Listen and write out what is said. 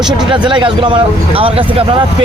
64টা জেলায় গাছগুলো আমার কাছ থেকে আপনারা।